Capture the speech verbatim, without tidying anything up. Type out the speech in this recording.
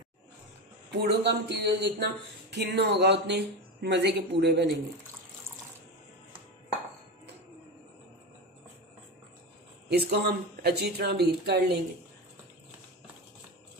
पूड़ों का मटेरियल जितना थिन होगा उतने मज़े के पूड़े बनेंगे। इसको हम अच्छी तरह बीट कर लेंगे।